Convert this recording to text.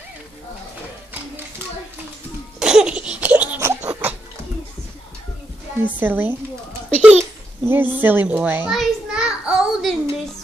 You silly. You're a silly boy. But he's not old in this.